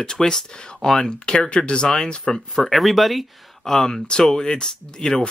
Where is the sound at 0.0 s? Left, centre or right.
Left.